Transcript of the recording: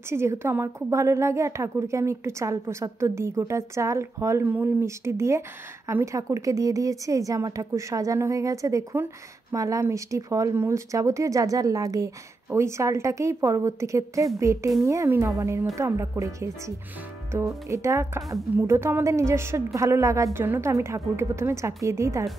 যেহেতু আমার খুব ভালো লাগে, আর ঠাকুরকে আমি একটু চাল প্রসাদ তো দিই, গোটা চাল ফল মূল মিষ্টি দিয়ে আমি ঠাকুরকে দিয়ে দিয়েছি। এই যে আমার ঠাকুর সাজানো হয়ে গেছে, দেখুন মালা মিষ্টি ফল মূল যাবতীয় যা যা লাগে ওই চালটাকেই পরবর্তী ক্ষেত্রে বেটে নিয়ে আমি নবান্নের মতো আমরা করে খেয়েছি। তো এটা মূলত আমাদের নিজস্ব ভালো লাগার জন্য। তো আমি ঠাকুরকে প্রথমে চাপিয়ে দিই, তারপর।